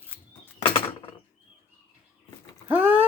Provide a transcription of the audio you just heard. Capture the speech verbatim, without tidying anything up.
Hi.